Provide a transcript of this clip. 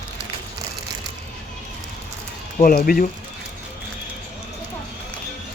બોલો બીજું.